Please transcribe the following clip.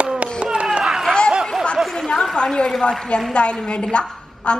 April 10-ന് ഞാൻ പണി ഒഴിവാക്കി, എന്തായാലും വേണ്ടില്ല.